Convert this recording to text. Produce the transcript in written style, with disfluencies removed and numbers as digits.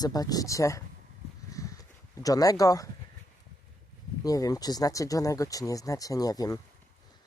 Zobaczycie Johnnego. Nie wiem, czy znacie Johnnego, czy nie znacie, nie wiem.